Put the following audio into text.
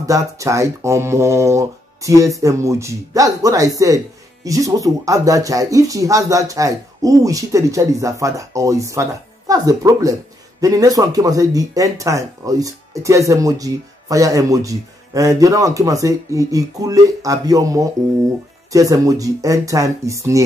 That child or more tears emoji. That's what I said. Is she supposed to have that child? If she has that child, who will she tell the child is her father or his father? That's the problem. Then the next one came and said the end time, or is tears emoji, fire emoji. The other one came and said Ikule Abiomo or tears emoji, end time is near.